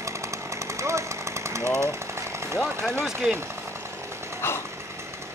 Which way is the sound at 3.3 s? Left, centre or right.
Right.